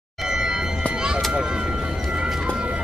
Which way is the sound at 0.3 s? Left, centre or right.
Centre.